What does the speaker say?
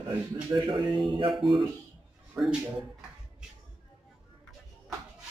Eles me deixam em apuros. Pois é.